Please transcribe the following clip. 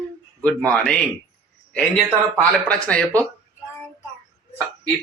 Good morning. ఏం చేస్తారో? పాలు ఎప్పుడు వచ్చినా చెప్పు. ఈ.